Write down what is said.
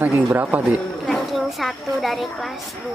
Ranking berapa, Dik? Ranking 1 dari kelas.